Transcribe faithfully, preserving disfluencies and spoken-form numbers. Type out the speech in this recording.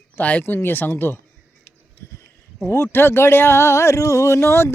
तर ऐकून घे, सांगतो. उठ गड्या.